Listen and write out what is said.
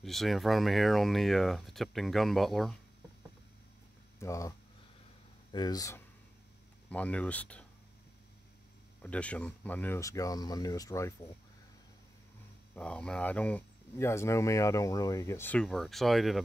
You see in front of me here on the Tipton Gunbutler is my newest addition, my newest gun, my newest rifle. Man, I don't, you guys know me, I don't really get super excited.